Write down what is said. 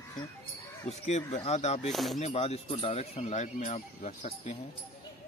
रखें। उसके बाद आप एक महीने बाद इसको डायरेक्ट सनलाइट में आप रख सकते हैं।